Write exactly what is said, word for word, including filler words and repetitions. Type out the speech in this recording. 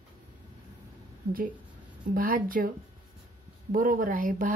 म्हणजे भाज्य बरोबर आहे. भा.